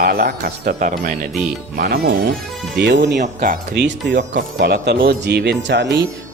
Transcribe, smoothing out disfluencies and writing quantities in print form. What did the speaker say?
చాలా కష్టతరమైనది. మనము దేవుని యొక్క, క్రీస్తు యొక్క కొలతలో జీవించాలి.